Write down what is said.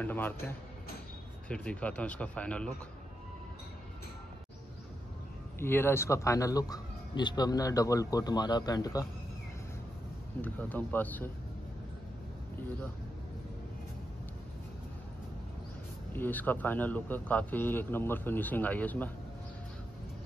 मारते हैं, फिर दिखाता हूँ इसका फाइनल लुक। ये रहा इसका फाइनल लुक, जिस पर हमने डबल कोट मारा पेंट का। दिखाता हूँ पास से, ये रहा, ये इसका फाइनल लुक है। काफ़ी एक नंबर फिनिशिंग आई है इसमें।